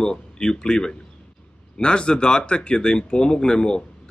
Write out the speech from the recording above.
I u plivanju. Naš zadatak je da im pomognemo.